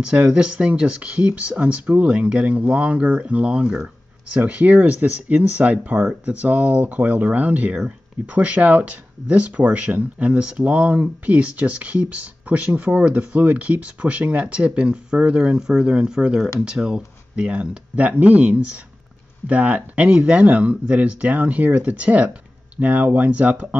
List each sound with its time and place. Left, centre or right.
0.0 s speech: centre
4.4 s speech: right